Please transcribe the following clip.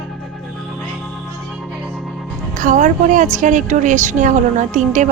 খাওয়ার পরে আজকে আর একটু রেস্ট নেওয়া হলো না। 3টে।